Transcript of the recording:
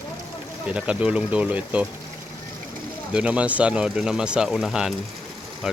Pinakadulong-dulo ito. Doon naman sa unahan.